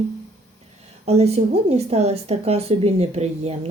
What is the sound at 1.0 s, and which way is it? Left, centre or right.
A woman's voice, right.